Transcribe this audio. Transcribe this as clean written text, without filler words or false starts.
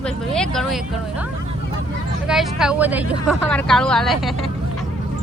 બસ બસ, એક ઘણું, એક ઘણું. તો ગાઈસ, ખાવું હોય તો ગયો, અમારે કાળું હાલે.